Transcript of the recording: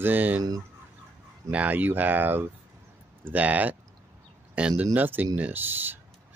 Then now you have that and the nothingness.